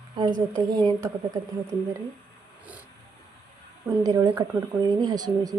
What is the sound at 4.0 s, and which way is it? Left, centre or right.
A woman's voice, centre.